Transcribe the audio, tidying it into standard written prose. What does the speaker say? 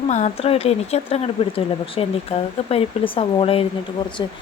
മാത്രമായിട്ട് എനിക്ക് അത്ര അങ്ങോട്ട് പിടുത്തമില്ല. പക്ഷേ എന്റെ ഇക്കാക്കൊക്കെ പരിപ്പിൽ സവോള അരിഞ്ഞിട്ട് കുറച്ച്.